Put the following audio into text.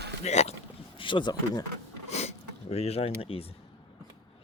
Що за хуйня? Виїжджай на easy.